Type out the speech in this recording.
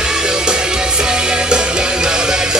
The way you say it, you know that.